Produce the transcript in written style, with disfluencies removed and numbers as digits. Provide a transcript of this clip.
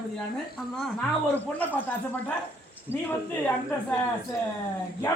ஆமா. நான் ஒரு பொண்ணை பார்த்து ஆசைப்பட்டேன். நீ வந்து அந்த.